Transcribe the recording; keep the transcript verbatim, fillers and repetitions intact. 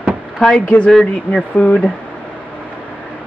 Hi, Gizzard, eating your food.